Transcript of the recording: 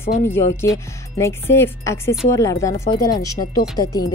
Yoki MagSafe aksessuarlardan foydalanishni to'xtating.